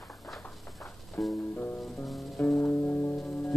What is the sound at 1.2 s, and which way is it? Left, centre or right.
Music, centre.